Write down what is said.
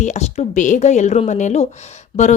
ಅಷ್ಟು ಬೇಗ ಎಲ್ಲರ ಮನೆಯಲ್ಲೂ ಬರೋ.